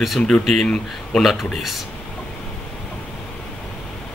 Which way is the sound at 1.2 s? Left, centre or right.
Centre.